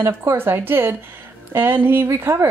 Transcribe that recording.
And of course I did, and he recovered.